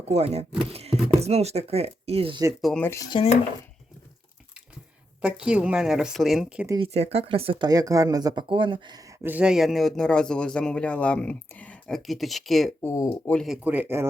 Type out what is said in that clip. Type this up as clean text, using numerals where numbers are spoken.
Пакування. Знову ж таки, із Житомирщини. Такі у мене рослинки. Дивіться, яка красота, як гарно запаковано. Вже я неодноразово замовляла квіточки у Ольги.